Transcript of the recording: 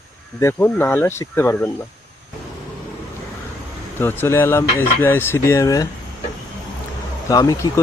দেখুন, নাহলে শিখতে পারবেন না। তো চলে এলাম এসবিআই সিডিএমে। তো আমি কি